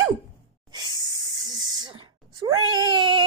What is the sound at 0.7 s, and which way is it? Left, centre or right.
Hiss, centre.